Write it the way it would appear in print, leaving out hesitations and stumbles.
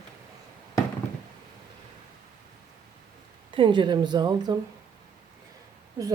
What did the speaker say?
Tenceremizi aldım.